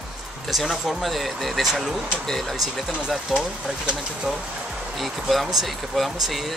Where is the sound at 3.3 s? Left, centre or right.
Centre.